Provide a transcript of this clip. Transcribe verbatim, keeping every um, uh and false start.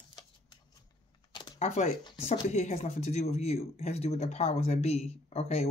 I feel like something here has nothing to do with you. It has to do with the powers that be, okay?